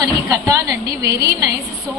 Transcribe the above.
మనకి కథాన్ అండి, very nice, so.